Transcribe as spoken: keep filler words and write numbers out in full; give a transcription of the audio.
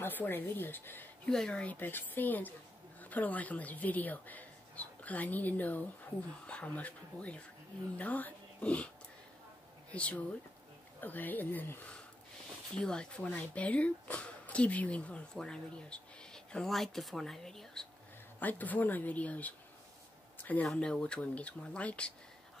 My Fortnite videos. If you guys are Apex fans, put a like on this video, because I need to know who, how much people, and if you're not, and so, okay, and then if you like Fortnite better, keep viewing on Fortnite videos, and like the Fortnite videos. Like the Fortnite videos, and then I'll know which one gets more likes.